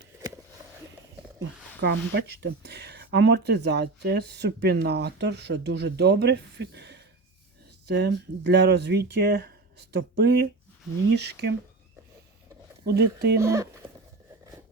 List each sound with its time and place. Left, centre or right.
1.4 s speech: right
12.8 s speech: right
13.4 s speech: centre